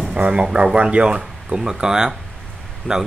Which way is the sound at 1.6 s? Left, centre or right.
Centre.